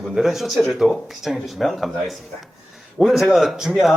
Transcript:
분들은 쇼츠를 또 시청해 주시면 감사하겠습니다. 오늘 제가 준비한